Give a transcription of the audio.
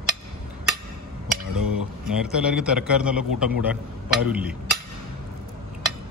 പാടോ, നേരത്തെ എല്ലാവർക്കും തിരക്കായിരുന്നല്ലോ കൂട്ടം കൂടാൻ, ഇപ്പം ആരുമില്ലേ?